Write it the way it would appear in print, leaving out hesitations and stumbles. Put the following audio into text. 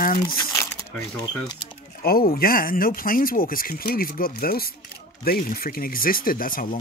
Planeswalkers. Oh, yeah, no Planeswalkers. Completely forgot those. They even freaking existed. That's how long.